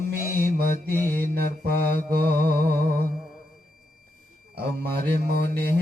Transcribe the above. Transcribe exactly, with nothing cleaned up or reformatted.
আমি মদিনার পাগল, আমার মনে।